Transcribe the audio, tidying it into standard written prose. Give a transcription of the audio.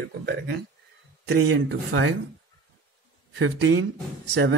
இருக்கும் பாருங்க. 3 into 5 15 7.